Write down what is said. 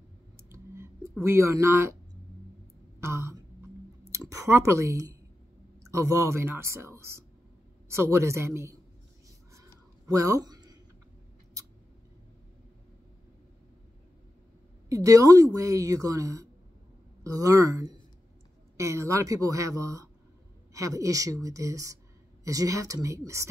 We are not properly evolving ourselves. So what does that mean? Well, the only way you're going to learn, and a lot of people have an issue with this, is you have to make mistakes.